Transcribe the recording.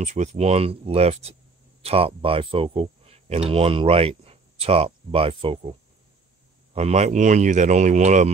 With one left top bifocal and one right top bifocal. I might warn you that only one of them